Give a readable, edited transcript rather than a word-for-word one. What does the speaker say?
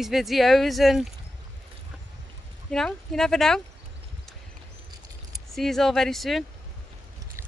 Videos, and you know, you never know. See you all very soon.